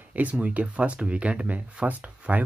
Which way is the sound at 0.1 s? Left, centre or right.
Right.